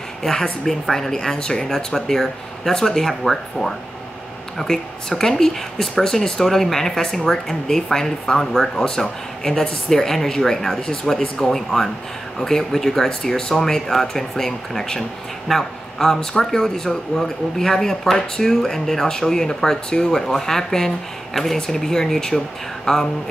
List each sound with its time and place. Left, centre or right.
0.2 s speech: centre